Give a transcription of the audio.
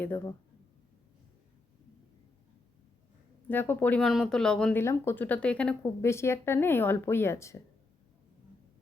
দেবো। দেখো পরিমাণ মতো লবণ দিলাম। কচুটা তো এখানে খুব বেশি একটা নেই, অল্পই আছে।